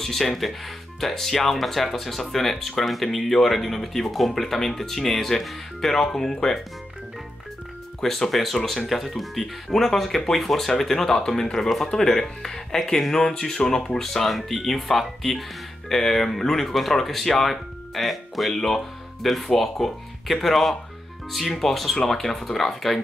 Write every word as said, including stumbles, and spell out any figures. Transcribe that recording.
Si sente, cioè si ha una certa sensazione sicuramente migliore di un obiettivo completamente cinese, però comunque questo penso lo sentiate tutti. Una cosa che poi forse avete notato mentre ve l'ho fatto vedere è che non ci sono pulsanti, infatti ehm, l'unico controllo che si ha è quello del fuoco, che però si imposta sulla macchina fotografica.